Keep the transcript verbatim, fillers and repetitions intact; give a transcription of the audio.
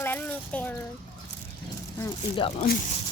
นั้นมีเต็ม อ่ะอีกดอก